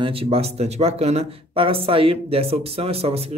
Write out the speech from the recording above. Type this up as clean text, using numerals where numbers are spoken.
Bastante bacana. Para sair dessa opção é só você